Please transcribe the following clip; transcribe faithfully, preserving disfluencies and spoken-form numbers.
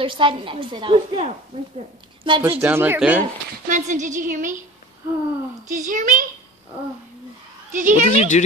Other side and exit out. Push down right there. Push down right there? Me? Manson, did you hear me? Oh. Did you hear me? Oh. What did Did you hear me? you do?